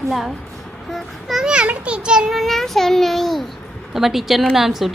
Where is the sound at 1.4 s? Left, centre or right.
Centre.